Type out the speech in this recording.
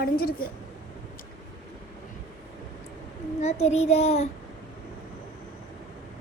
உடஞ்சிருக்கு. என்ன தெரியுதா?